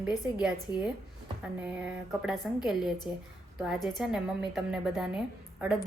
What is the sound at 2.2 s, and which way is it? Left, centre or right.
A woman's voice, centre.